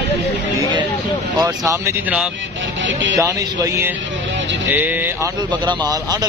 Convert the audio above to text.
ठीक है। और सामने जी जनाब दानिश भाई हैं, ये आंडल बकरा माल आंडल।